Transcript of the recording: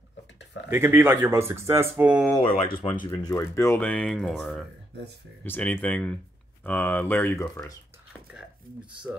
Upped it to 5. It can be like your most successful, or like just ones you've enjoyed building, or That's fair. Just anything. Larry, you go first. God, you suck.